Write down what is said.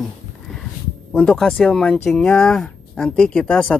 Untuk hasil mancingnya nanti kita